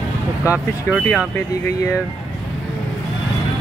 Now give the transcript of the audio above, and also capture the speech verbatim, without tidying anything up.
तो काफ़ी सिक्योरिटी यहाँ पे दी गई है।